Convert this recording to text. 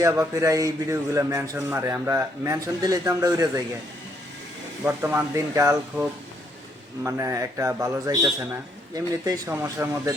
বাকিরা এই ভিডিওগুলো মেনশন মারে, আমরা মেনশন দিলেই তো আমরা উড়ে যাই গে। বর্তমান দিনকাল খুব মানে একটা ভালো যাইতেছে না, এমনিতেই সমস্যার মধ্যে।